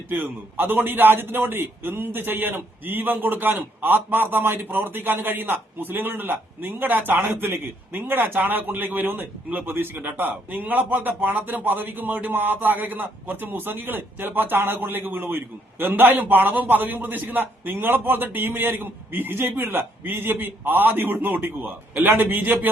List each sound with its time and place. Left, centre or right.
0.1 s a man's voice: right